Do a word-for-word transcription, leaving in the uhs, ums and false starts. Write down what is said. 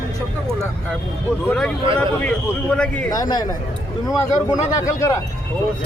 शब्द बोला, काय बोला की बोला, तुम्ही तुम्ही बोला की. नाही नाही नाही तुम्ही माझ्यावर गुन्हा दाखल करा.